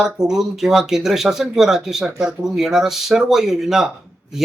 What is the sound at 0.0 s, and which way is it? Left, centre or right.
A man's voice, centre.